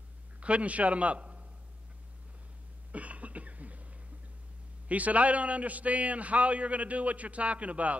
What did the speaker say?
Couldn't shut him up. He said, I don't understand how you're going to do what you're talking about.